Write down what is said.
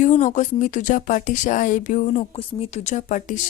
भिवू नकोस, मी तुझ्या पाठीशी आहे. भिवू नकोस, मी तुझ्या पाठीशी.